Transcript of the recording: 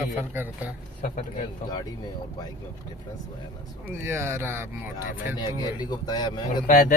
सफर करता है। सफर करता हूँ। गाड़ी में और बाइक में डिफरेंस हुआ है ना। यार आप मोटे। मैंने अली को बताया, मैं। पैदल।